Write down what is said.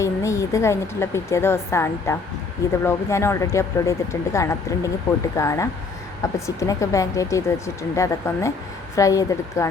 ഇന്ന് ഈദ് കഴിഞ്ഞിട്ടുള്ള പിറ്റേ ദിവസമാണ് കേട്ടോ. ഈദ് വ്ളോഗ് ഞാൻ ഓൾറെഡി അപ്ലോഡ് ചെയ്തിട്ടുണ്ട്, കാണാത്തവരുണ്ടെങ്കിൽ പോയിട്ട് കാണാം. അപ്പോൾ ചിക്കനൊക്കെ മാരിനേറ്റ് ചെയ്ത് വെച്ചിട്ടുണ്ട്, അതൊക്കെ ഒന്ന് ഫ്രൈ ചെയ്തെടുക്കുകയാണ്.